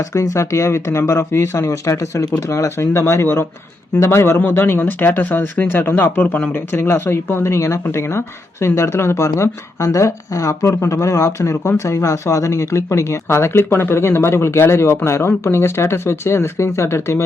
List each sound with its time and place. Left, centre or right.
0.1 s speech: left